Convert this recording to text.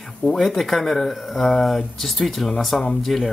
У этой камеры действительно на самом деле.